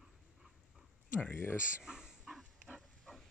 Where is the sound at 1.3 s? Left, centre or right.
Left.